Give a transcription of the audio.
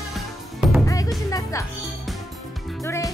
아이고 신났어. 노래.